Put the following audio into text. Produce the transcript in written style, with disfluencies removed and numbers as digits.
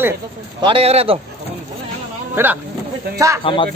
తోట ఎగరేద్దాం.